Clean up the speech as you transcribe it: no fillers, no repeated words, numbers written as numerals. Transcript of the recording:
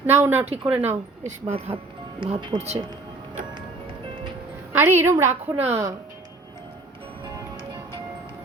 নাও নাও, ঠিক করে নাও। বেশ, ভাত হাত ভাত পড়ছে। আরে এরম রাখো না।